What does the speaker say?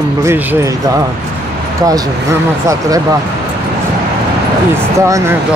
Bliže i da kažem, nama sad treba iz stana do